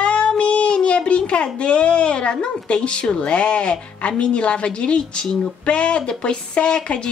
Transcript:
Não, Mini, é brincadeira, não tem chulé. A Mini lava direitinho o pé, depois seca.